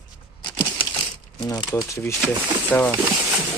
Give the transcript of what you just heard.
No to oczywiście cała.